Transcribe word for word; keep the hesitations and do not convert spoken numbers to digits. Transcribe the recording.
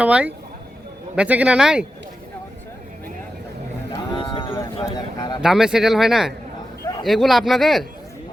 সবাই বেচে কিনা নাই, দামে সেটেল হয় না। এগুলো আপনাদের?